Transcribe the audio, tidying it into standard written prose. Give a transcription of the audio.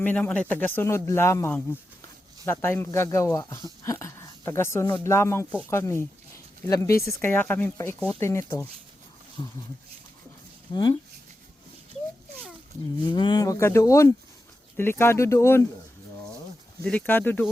Kami naman ay tagasunod lamang. Wala tayong magagawa. Tagasunod lamang po kami. Ilang beses kaya kami paikutin ito. Hmm? Wag ka doon. Delikado doon. Delikado doon.